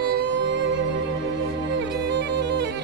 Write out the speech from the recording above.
(no speech)